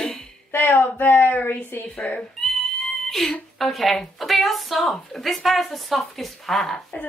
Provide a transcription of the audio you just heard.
They are very see-through. Okay, but they are soft. This pair is the softest pair. This